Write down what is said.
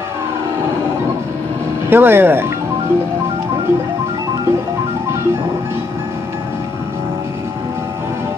やばいやばい。